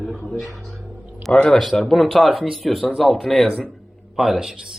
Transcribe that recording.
Arkadaşlar, bunun tarifini istiyorsanız altına yazın. Paylaşırız.